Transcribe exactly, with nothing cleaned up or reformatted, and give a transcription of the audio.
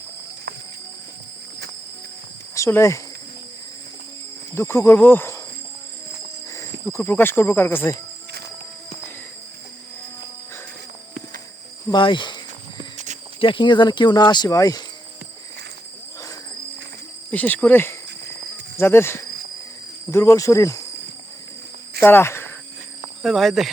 আসলে দুঃখ করব, দুঃখ প্রকাশ করব কার কাছে ভাই? ট্রেকিংয়ে যেন কেউ না আসে ভাই, বিশেষ করে যাদের দুর্বল শরীর তারা। ওই ভাই দেখ।